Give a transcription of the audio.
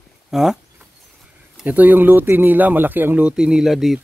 Ha? Ito yung lote nila, malaki ang lote nila dito.